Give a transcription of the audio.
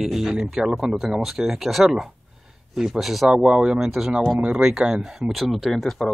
limpiarlo cuando tengamos que hacerlo. Y pues esa agua obviamente es un agua muy rica en muchos nutrientes para